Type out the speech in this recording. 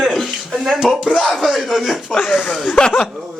Po prawej, no nie po lewej!